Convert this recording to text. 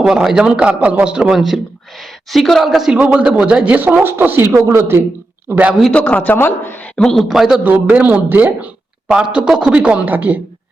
বলা হয়, যেমন কার্পাস বস্ত্র বয়ন শিল্প। শিকড় আলগা শিল্প বলতে বোঝায় যে সমস্ত শিল্পগুলোতে ব্যবহৃত কাঁচামাল এবং উৎপাদিত দ্রব্যের মধ্যে পার্থক্য খুবই কম থাকে।